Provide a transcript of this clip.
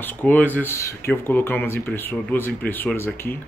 As coisas, aqui eu vou colocar umas impressoras, duas impressoras aqui.